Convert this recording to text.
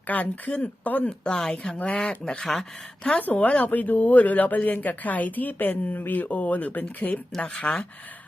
การขึ้นต้นลายครั้งแรกนะคะ ถ้าสมมติว่าเราไปดูหรือเราไปเรียนกับใครที่เป็นวิดีโอหรือเป็นคลิปนะคะ